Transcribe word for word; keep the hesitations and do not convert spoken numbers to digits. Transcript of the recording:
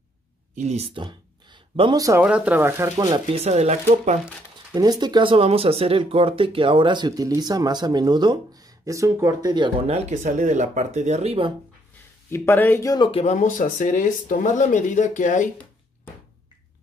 Y listo. Vamos ahora a trabajar con la pieza de la copa. En este caso vamos a hacer el corte que ahora se utiliza más a menudo. Es un corte diagonal que sale de la parte de arriba. Y para ello lo que vamos a hacer es tomar la medida que hay.